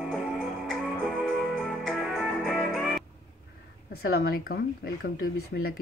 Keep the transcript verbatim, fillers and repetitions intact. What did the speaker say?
அஸ்ஸலாமு அலைக்கும். Welcome to Bismillah.